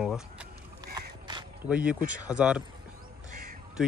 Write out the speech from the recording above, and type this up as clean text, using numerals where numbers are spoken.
होगा। तो भाई ये कुछ हज़ार, तो।